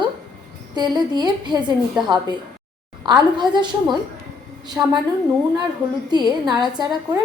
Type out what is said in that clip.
তেলে দিয়ে ভেজে নিতে হবে। আলু ভাজার সময় সামান্য নুন আর হলুদ দিয়ে নাড়াচাড়া করে।